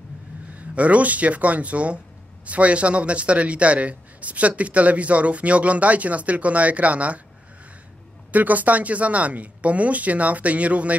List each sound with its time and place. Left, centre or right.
0.6 s a man's voice: right
8.3 s a man's voice: right